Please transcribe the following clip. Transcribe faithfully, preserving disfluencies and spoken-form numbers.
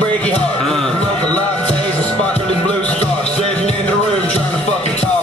Break your heart. Uh. Mocha lattes and sparkling blue stars. Sitting in the room trying to fucking talk.